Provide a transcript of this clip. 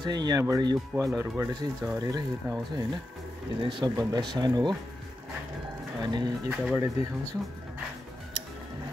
चाहिँ यहाँबाट यो प्वालहरूबाट चाहिँ झरेर यता आउँछ हैन। यो चाहिँ सबभन्दा सानो हो। अनि यताबाट देखाउँछु।